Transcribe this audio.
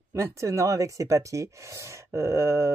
Maintenant avec ces papiers.